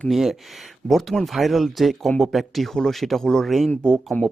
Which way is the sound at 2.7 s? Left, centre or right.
Centre.